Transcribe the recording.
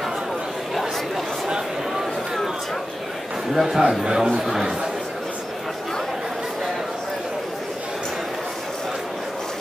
We got time. We got almost a minute.